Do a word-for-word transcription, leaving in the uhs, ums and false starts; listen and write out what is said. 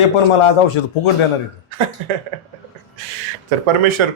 ते पण मला आज औषध फुकट देणार आहे. तर परमेश्वर.